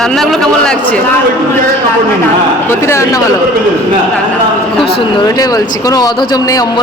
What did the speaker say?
রান্নাগুলো কেমন লাগছে? প্রতিটা রান্না ভালো, খুব সুন্দর। এটাই বলছি, কোনো অধজম নেই, অম্বল।